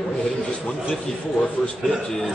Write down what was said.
Hitting just 154. First pitch is